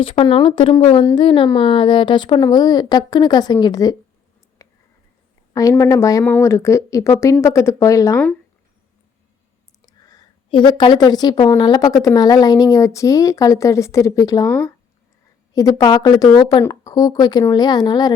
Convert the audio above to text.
Stitch பண்ணாலும் திரும்ப வந்து நம்ம அதை டச் பண்ணும்போது டக்குன்னு கசங்கிடுது. அயன் பண்ண பயமாகவும் இருக்குது. இப்போ பின் பக்கத்துக்கு போயிடலாம். இதை கழுத்தடிச்சு இப்போ நல்ல பக்கத்து மேலே லைனிங்கை வச்சு கழுத்தடிச்சு திருப்பிக்கலாம். இது பாக்கழுத்து ஓப்பன் ஹூக் வைக்கணும் இல்லையா, அதனால்.